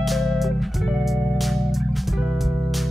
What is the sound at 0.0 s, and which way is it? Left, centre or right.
Music, centre.